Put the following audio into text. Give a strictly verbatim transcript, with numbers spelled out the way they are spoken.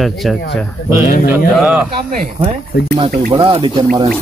अच्छा अच्छा। मैं तो बड़ा डिचन मारे।